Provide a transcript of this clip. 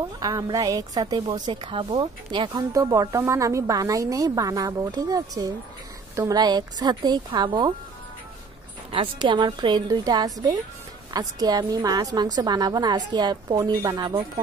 আমরা একসাথে বসে খাবো। এখন তো বর্তমান আমি বানাই নেই, বানাবো, ঠিক আছে? তোমরা একসাথেই খাবো। আজকে আমার ফ্রেন্ড দুইটা আসবে। আজকে আমি মাছ মাংস বানাবো না, আজকে পনির বানাবো।